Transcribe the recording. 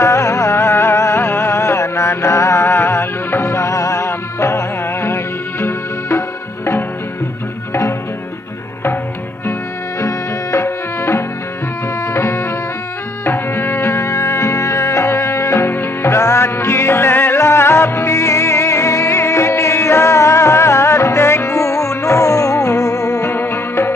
Nan alun sampai. Takilek api di ateh gunuang,